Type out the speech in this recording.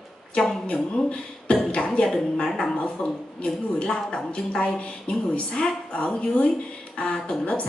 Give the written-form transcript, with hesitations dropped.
Trong những tình cảm gia đình mà nó nằm ở phần những người lao động chân tay, những người sát ở dưới tầng lớp.